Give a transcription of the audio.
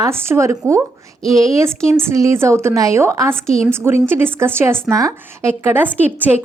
Last వరకు ఏ ఏ schemes release అవుతున్నాయో ఆ స్కీమ్స్ గురించి డిస్కస్ చేస్తున్నా, ఎక్కడ స్కిప్.